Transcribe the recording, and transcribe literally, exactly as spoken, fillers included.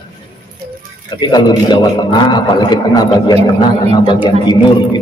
Tapi kalau di Jawa Tengah, apalagi tengah bagian tengah, tengah bagian timur.